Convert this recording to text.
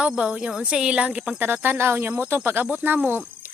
Ba yung unsa ilang gipangtanaw-tanaw niya mo tong pag-abot namo.